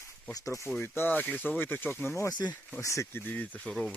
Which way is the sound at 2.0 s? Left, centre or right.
Left.